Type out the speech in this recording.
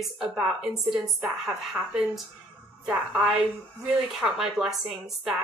About incidents that have happened that I really count my blessings that.